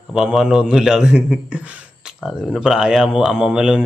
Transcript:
അപ്പോൾ അമ്മ പറഞ്ഞു ഒന്നുമില്ല, അത് പിന്നെ പ്രായമാകുമ്പോൾ അമ്മമ്മയിലും.